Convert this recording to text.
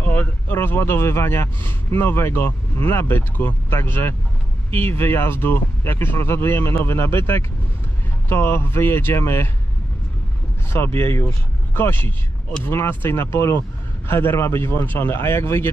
Od rozładowywania nowego nabytku, także i wyjazdu. Jak już rozładujemy nowy nabytek, to wyjedziemy sobie już kosić. O 12 na polu header ma być włączony, a jak wyjdzie